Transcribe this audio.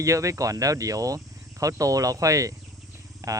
เยอะไว้ก่อนแล้วเดี๋ยวเขาโตเราค่อย